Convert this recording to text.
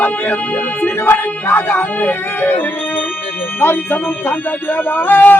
சிறுவனுக்காக தரிசனம் தந்த தேவா.